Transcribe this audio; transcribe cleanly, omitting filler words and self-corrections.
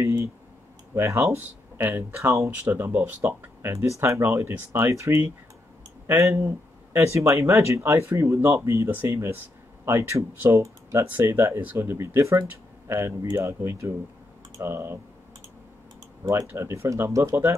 Warehouse and count the number of stock. And this time round it is I3. And as you might imagine, I3 would not be the same as I2. So let's say that is going to be different, and we are going to write a different number for that.